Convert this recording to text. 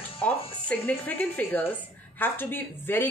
Of significant figures have to be very